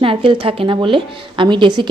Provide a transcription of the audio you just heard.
নারকেল থাকে না বলে আমি।